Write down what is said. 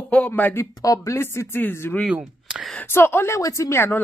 My, the publicity is real. So only wetin me I no.